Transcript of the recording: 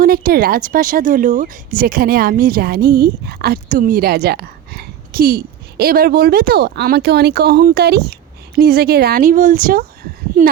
একটা রাজপ্রাসাদ হলো যেখানে আমি রানী আর তুমি রাজা। কি এবার বলবে তো আমাকে অনেক অহংকারী, নিজেকে রানী বলছো? না।